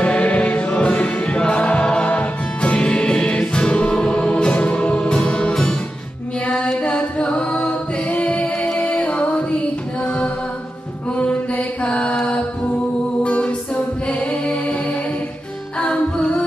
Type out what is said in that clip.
Glorificat Iisus. Mi-ai dat loc de odihnă, unde capul să-mi plec, am.